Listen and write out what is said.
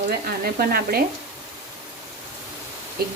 હવે આને પણ આપણે.